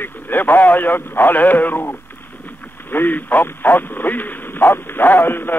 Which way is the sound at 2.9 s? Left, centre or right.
Left.